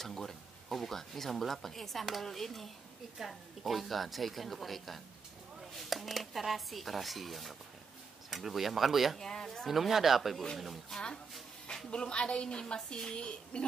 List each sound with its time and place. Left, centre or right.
0.0 s speech: centre
9.2 s speech: centre
9.7 s speech: centre
11.7 s a woman's voice: left